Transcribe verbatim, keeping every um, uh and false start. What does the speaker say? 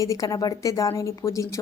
ఏది కనబడితే దానిని పూజించు.